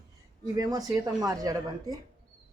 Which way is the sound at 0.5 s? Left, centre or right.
Centre.